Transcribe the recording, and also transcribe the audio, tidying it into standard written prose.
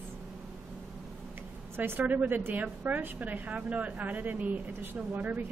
So I started with a damp brush, but I have not added any additional water because